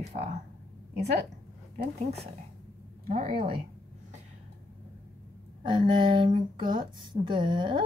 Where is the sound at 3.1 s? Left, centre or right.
Right.